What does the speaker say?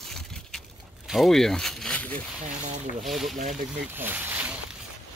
Oh yeah. This pan onto the Hulbert Landing meat pump.